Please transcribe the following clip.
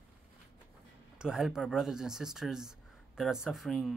To help our brothers and sisters that are suffering.